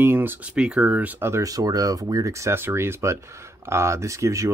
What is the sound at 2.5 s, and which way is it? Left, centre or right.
Speech, right.